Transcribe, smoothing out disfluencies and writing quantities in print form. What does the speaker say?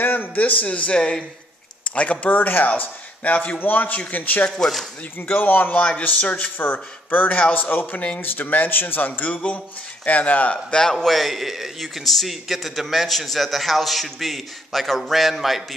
Then this is like a birdhouse. Now if you want, you can check you can go online, just search for birdhouse openings, dimensions on Google, and that way you can see, get the dimensions that the house should be, like a wren might be.